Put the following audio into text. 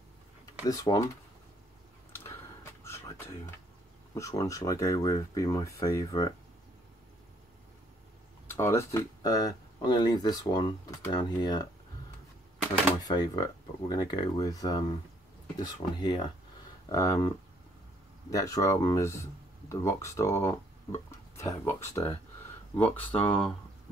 This one, what shall I do? Which one shall I go with? Be my favourite. Oh, let's do. I'm going to leave this one just down here as my favourite, but we're going to go with this one here. The actual album is the Rockstar.